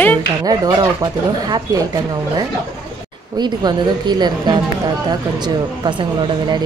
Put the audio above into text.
சொல்லிட்டாங்க. டோராவை பார்த்ததும் ஹாப்பி ஆகிட்டாங்க அவங்க. வீட்டுக்கு வந்ததும் கீழே இருந்த அந்த தாத்தா கொஞ்சம் பசங்களோட விளையாடி.